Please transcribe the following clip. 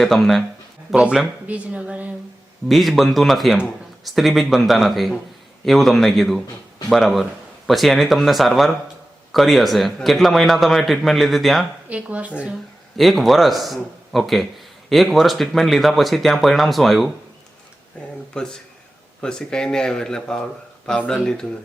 તમને પ્રોબ્લેમ? બીજ ન બને એવું. બીજ બનતું નથી એમ, સ્ત્રી બીજ બનતા નથી એવું તમને કીધું, બરાબર. પછી એની તમને સારવાર કરી હશે. કેટલા મહિના તમે ટ્રીટમેન્ટ લીધી ત્યાં? એક વર્ષ જેવું. એક વર્ષ, ઓકે. એક વર્ષ ટ્રીટમેન્ટ લીધા પછી ત્યાં પરિણામ શું આવ્યું? પછી કંઈ નહીં આવ્યું એટલે પાવડર લીધું.